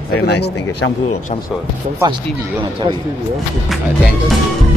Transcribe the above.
Very nice. Thank you. Syamsul, Syamsul. Fast TV kau nak cari. Fast TV, okay. Alright, thanks.